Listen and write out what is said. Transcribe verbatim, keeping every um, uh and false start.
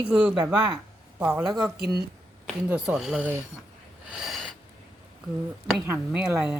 นี่คือแบบว่าปอกแล้วก็กินกินสดๆเลยค่ะ คือไม่หั่นไม่อะไร